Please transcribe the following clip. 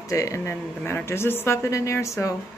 It, and then the manager just left it in there. So